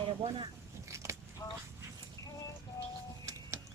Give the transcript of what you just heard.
แล้วบ่น่ะ